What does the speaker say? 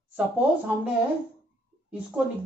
Suppose हमने इसको लिख।